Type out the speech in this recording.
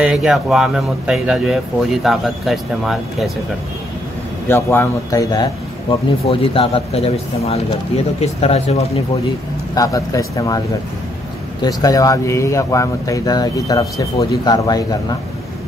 है कि अक़वाम मुत्तहिदा जो है फ़ौजी ताकत का इस्तेमाल कैसे करती है। जो अक़वाम मुत्तहिदा है वो अपनी फ़ौजी ताकत का जब इस्तेमाल करती है तो किस तरह से वो अपनी फ़ौजी ताकत का इस्तेमाल करती है। तो इसका जवाब यही है कि अक़वाम मुत्तहिदा की तरफ से फ़ौजी कार्रवाई करना।